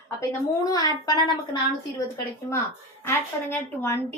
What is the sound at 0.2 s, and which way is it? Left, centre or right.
A woman's voice, centre.